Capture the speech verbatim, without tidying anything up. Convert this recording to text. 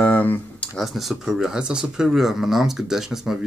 Ähm, heißt nicht Superior? Heißt das Superior? Mein Namensgedächtnis mal wieder.